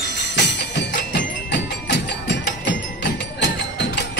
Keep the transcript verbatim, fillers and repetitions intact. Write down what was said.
(no speech)